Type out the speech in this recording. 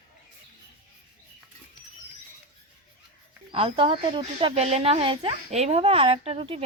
আলতো হাতে রুটিটা বেলে নেওয়া হয়েছে। এইভাবে আর একটা রুটি।